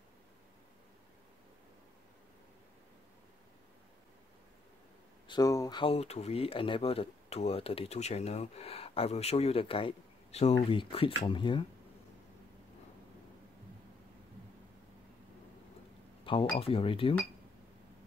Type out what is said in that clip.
So how to we enable the to a 32 channel? I will show you the guide. So we quit from here. Power off your radio.